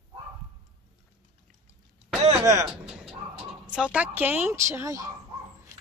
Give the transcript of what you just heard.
É, né? O sol tá quente, ai.